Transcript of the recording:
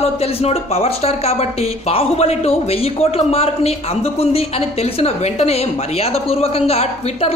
తెలిసినోడు power star కాబట్టి బాహుబలి 2 1000 కోట్ల mark ని అందుకుంది అని తెలిసిన వెంటనే మర్యాదపూర్వకంగా ట్విట్టర్.